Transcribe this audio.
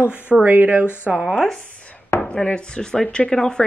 Alfredo sauce, and it's just like chicken Alfredo.